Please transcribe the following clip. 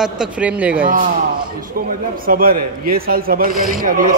तक फ्रेम ले गए। हाँ, इसको मतलब सब्र है, ये साल सब्र करेंगे, अगले।